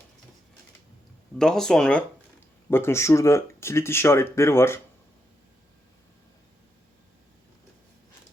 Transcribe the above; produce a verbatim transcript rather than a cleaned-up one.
Daha sonra bakın şurada kilit işaretleri var.